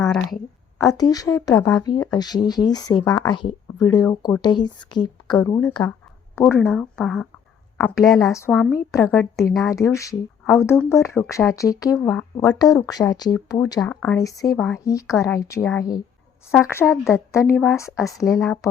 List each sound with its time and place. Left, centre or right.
0.0 s a woman's voice: centre
0.8 s speech: centre
6.7 s speech: centre
8.3 s speech: centre
9.0 s speech: centre
9.6 s speech: centre
17.3 s speech: centre
18.2 s speech: centre